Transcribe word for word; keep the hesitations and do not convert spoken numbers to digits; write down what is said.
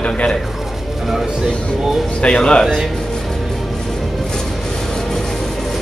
Don't get it. And how to stay cool. Stay alert. Thing.